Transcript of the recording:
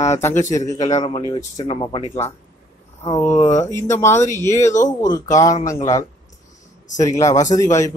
தங்கச்சி இருக்குது, கல்யாணம் பண்ணி வச்சுட்டு நம்ம பண்ணிக்கலாம். இந்த மாதிரி ஏதோ ஒரு காரணங்களால், சரிங்களா, வசதி வாய்ப்பு.